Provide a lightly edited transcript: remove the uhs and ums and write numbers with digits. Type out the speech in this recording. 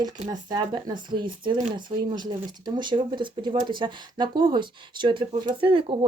Тільки на себе, на свої сили, на свої можливості. Тому що ви будете сподіватися на когось, що от ви попросили когось.